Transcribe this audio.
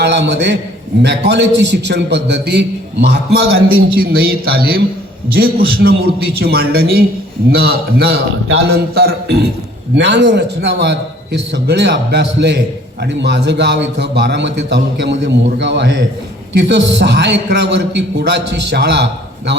काळामध्ये मॅकॉलेची शिक्षण पद्धती, महात्मा गांधींची नई तालीम, जे कृष्णमूर्तीची मांडणी, न न त्यानंतर ज्ञानरचनावाद, हे सगळे अभ्यासले. आणि माझं गाव इथं बारामती तालुक्यामध्ये मोरगाव आहे, तिथं 6 एकरावरती कुडाची शाळा.